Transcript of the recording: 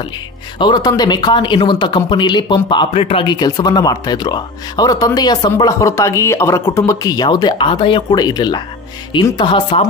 ಅವರ ತಂದೆ ಮೆಕಾನ್ ಎನ್ನುವಂತ ಕಂಪನಿಯಲ್ಲಿ ಪಂಪ್ ಆಪರೇಟರ್ ಆಗಿ ಕೆಲಸವನ್ನ ಮಾಡ್ತಾ ಇದ್ರು. ಅವರ ತಂದೆಯ ಸಂಬಳ ಹೊರತಾಗಿ ಅವರ ಕುಟುಂಬಕ್ಕೆ ಯಾವುದೇ ಆದಾಯ ಕೂಡ ಇರಲಿಲ್ಲ. ಇಂತಹ